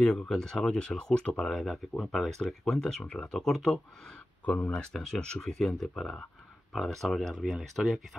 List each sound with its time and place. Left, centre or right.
0.0 s speech: left
0.3 s speech: centre
4.5 s speech: left
4.9 s speech: centre